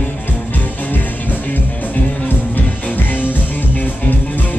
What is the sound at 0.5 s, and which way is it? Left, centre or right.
Music, left.